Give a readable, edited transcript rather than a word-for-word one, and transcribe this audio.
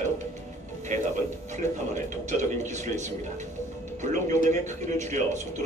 대답은 플랫파만의 독자적인 기술에 있습니다. 블록 용량의 크기를 줄여 속도를